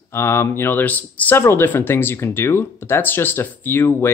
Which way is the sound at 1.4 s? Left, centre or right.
Left.